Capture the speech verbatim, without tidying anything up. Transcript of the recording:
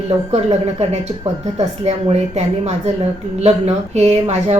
लवकर लग्न करण्याची पद्धत असल्यामुळे त्यांनी माझं लग लग्न हे माझ्या.